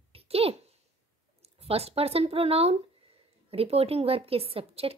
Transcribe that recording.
ठीक है, first person pronoun, reporting verb के सब्जेक्ट।